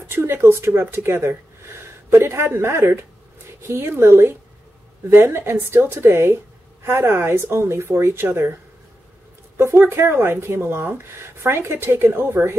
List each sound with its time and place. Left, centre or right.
0.0 s a woman's voice: right
9.6 s a woman's voice: right